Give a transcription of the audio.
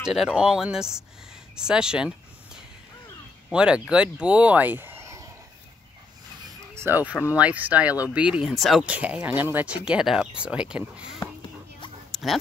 At all in this session. What a good boy. So from Lifestyle Obedience, okay, I'm going to let you get up so I can. That's